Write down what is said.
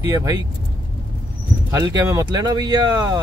है भाई, हल्के में मत लेना भैया।